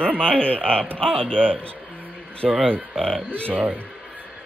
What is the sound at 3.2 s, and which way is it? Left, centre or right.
Speech, right.